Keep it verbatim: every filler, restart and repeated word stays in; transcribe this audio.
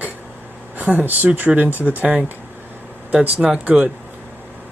Sutured into the tank. That's not good.